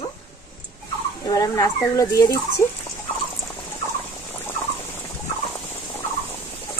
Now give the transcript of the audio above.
এবার আমি নাস্তাগুলো দিয়ে দিচ্ছি।